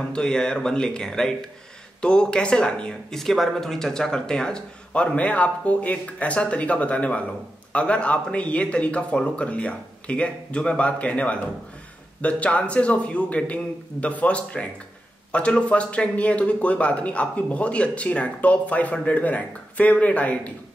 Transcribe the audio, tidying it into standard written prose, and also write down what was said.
हम तो AIR 1 लेके हैं, राइट। तो कैसे लानी है इसके बारे में थोड़ी चर्चा करते हैं आज। और मैं आपको एक ऐसा तरीका बताने वाला हूँ, अगर आपने ये तरीका फॉलो कर लिया, ठीक है, जो मैं बात कहने वाला हूँ, the chances of you getting the first rank, और चलो फर्स्ट रैंक नहीं है तो भी कोई बात नहीं, आपकी बहुत ही अच्छी रैंक, टॉप 500 में rank, favourite IIT।